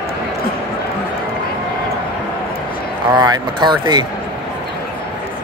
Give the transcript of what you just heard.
All right, McCarthy.